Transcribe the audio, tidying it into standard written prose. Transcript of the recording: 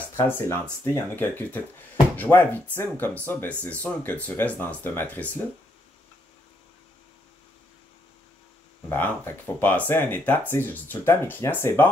Astral, c'est l'entité. Il y en a quelques. Jouer à victime comme ça, ben c'est sûr que tu restes dans cette matrice-là. Bon, fait qu'il faut passer à une étape. Tu sais, je dis tout le temps à mes clients, c'est bon.